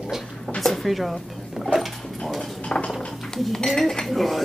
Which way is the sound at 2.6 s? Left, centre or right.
Left.